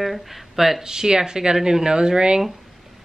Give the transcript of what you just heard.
But she actually got a new nose ring.